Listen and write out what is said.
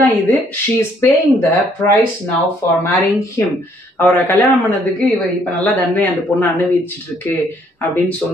இது. She is paying the price now for marrying him. அவரை கல்யாணம் பண்ணதுக்கு இவ இப்ப நல்லா தண்டனை அந்த பொண்ணு அனுபவிச்சுட்டு இருக்கு அப்படின்னு.